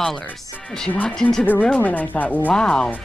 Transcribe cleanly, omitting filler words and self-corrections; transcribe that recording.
She walked into the room and I thought, wow.